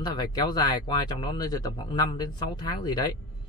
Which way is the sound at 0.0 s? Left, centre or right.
Centre.